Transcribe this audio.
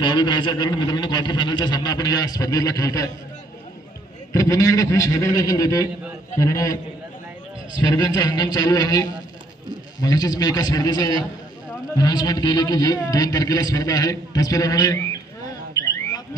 तयारीत राहायचं, कारण मित्रांनो, क्वार्टर फायनलचा सामना आपण या स्पर्धेला खेळताय. तर पुन्हा एकदा खुश खबर देखील देतोय, कारण स्पर्धांचा हंगाम चालू आहे. मगाशीच मी एका स्पर्धेचं अनाउन्समेंट केले की जे 2 तारखेला स्पर्धा आहे, त्याचप्रमाणे.